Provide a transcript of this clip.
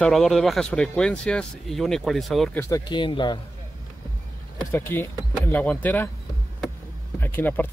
Ahorrador de bajas frecuencias y un ecualizador que está aquí en la guantera, aquí en la parte.